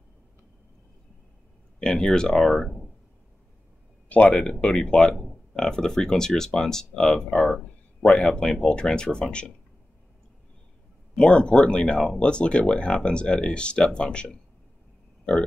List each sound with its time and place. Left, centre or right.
1.8 s speech: centre
4.1 s speech: centre
11.1 s speech: centre